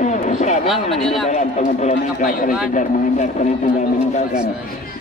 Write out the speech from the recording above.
Sama di dalam pengumpulan angka, saling kejar mengejar, saling tinggal meninggalkan.